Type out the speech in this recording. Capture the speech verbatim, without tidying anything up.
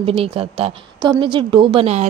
भी नहीं करता है। तो हमने जो डो बनाया।